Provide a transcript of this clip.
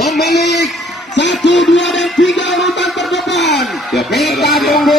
Pemilik 1, 2, dan 3 urutan terdepan. Kita tunggu.